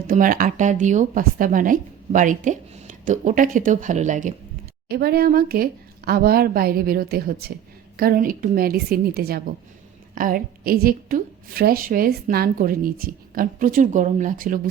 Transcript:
তোমার আটা দিয়েও পাস্তা বানাই বাড়িতে, তো ওটা খেতেও ভালো লাগে। এবারে আমাকে আবার বাইরে বেরোতে হচ্ছে, কারণ একটু মেডিসিন নিতে যাব। আর এই যে একটু ফ্রেশ হয়ে স্নান করে নিয়েছি, কারণ প্রচুর গরম লাগছিল।